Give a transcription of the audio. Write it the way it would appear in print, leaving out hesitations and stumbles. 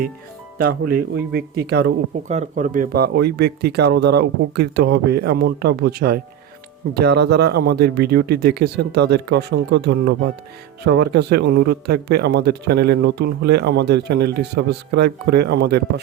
তাহলে ওই ব্যক্তি কারো উপকার করবে বা ওই ব্যক্তি কারো দ্বারা উপকৃত হবে এমনটা বোঝায়। যারা যারা আমাদের ভিডিওটি দেখেছেন তাদেরকে অসংখ্য ধন্যবাদ। সবার কাছে অনুরোধ থাকবে, আমাদের চ্যানেলে নতুন হলে আমাদের চ্যানেলটি সাবস্ক্রাইব করে আমাদের পাশে।